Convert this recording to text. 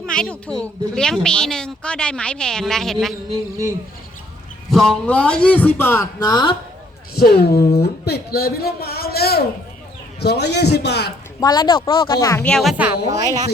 ไม้ถูกๆ เลี้ยงปีหนึ่งก็ได้ไม้แพงแล้วเห็นไหม นิ่งนิ่ง220 บาทนะศูนย์ปิดเลยพี่ลูกมาเอาเร็ว220 บาท มรดกโลกกระถางเดียวก็300ละ